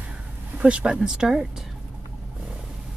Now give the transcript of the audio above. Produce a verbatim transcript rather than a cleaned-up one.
Push button start.